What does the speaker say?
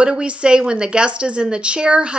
What do we say when the guest is in the chair? How